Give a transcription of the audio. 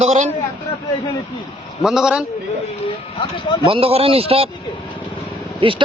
করেন, বন্ধ করেন, বন্ধ করেন। স্টপ।